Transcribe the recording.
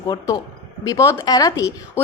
গর্ত। বিপদ এড়াতে।